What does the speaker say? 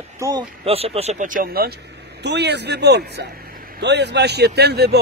Tu, proszę pociągnąć, tu jest wyborca. To jest właśnie ten wyborca.